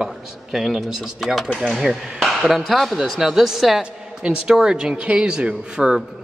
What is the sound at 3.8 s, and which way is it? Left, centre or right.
A woman's voice, centre.